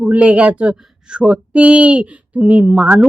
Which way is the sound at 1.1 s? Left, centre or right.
Right.